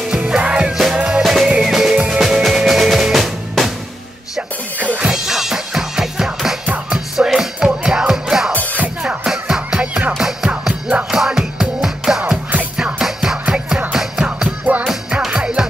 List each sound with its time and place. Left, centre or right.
0.4 s music: centre
1.2 s music: centre
4.9 s music: centre
12.2 s music: centre